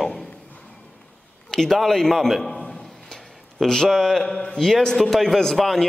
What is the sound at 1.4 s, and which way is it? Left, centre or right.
A man's voice, centre.